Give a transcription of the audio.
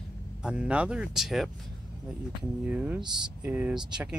Another tip that you can use is checking